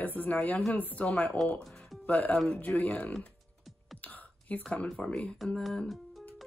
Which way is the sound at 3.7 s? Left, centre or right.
Centre.